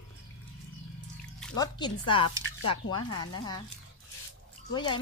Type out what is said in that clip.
ลดกลิ่นสาบจากหัวอาหารนะคะ ตัวใหญ่